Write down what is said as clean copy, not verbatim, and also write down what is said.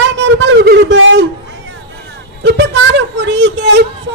Nail পালিশগুলো দেই, একটু গাঢ় করেই দেই।